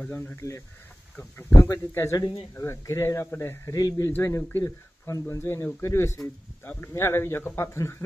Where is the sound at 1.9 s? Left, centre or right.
Left.